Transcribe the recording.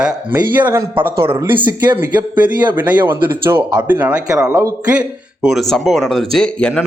மெய்யழகன் படத்தோட ரிலீஸுக்கே மிகப்பெரிய வினயம் வந்துடுச்சோ அப்படின்னு நினைக்கிற அளவுக்கு ஒரு சம்பவம் நடந்துருச்சு. என்னன்னு.